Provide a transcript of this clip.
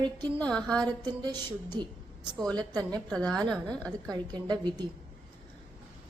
കഴിക്കുന്ന ആഹാരത്തിന്റെ ശുദ്ധി പോലെ തന്നെ പ്രധാനമാണ് അത് കഴിക്കേണ്ട വിധി.